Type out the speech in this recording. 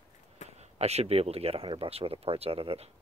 I should be able to get 100 bucks worth of parts out of it.